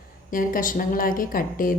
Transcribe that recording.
ഞാൻ കഷ്ണങ്ങളാക്കി കട്ട് ചെയ്ത്.